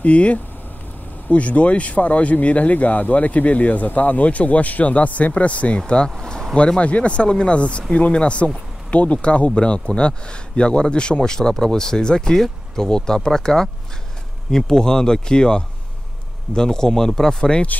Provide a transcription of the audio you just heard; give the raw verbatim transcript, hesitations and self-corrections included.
E os dois faróis de milhas ligados. Olha que beleza, tá? À noite eu gosto de andar sempre assim, tá? Agora imagina essa ilumina- iluminação todo o carro branco, né? E agora deixa eu mostrar para vocês aqui. Deixa eu voltar para cá, empurrando aqui, ó, dando comando para frente.